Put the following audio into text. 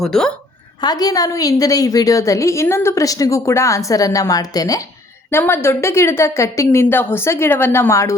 ಹಾಗೆ ನಾನು ಇಂದಿನ ಈ ವಿಡಿಯೋದಲ್ಲಿ ಇನ್ನೊಂದು ಪ್ರಶ್ನೆಗೂ ಕೂಡ ಆನ್ಸರನ್ನು ಮಾಡ್ತೇನೆ. ನಮ್ಮ ದೊಡ್ಡ ಗಿಡದ ಕಟ್ಟಿಂಗ್ನಿಂದ ಹೊಸ ಗಿಡವನ್ನು ಮಾಡುವುದು.